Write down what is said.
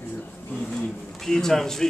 PV. P times V.